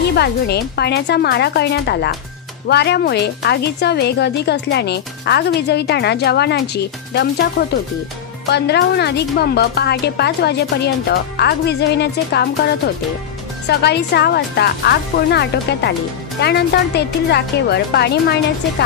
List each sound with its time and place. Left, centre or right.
0.1 s a woman's voice: left
8.5 s a woman's voice: left
13.7 s a woman's voice: left